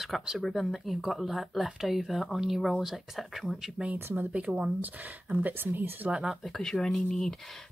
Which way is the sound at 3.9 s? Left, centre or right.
Right.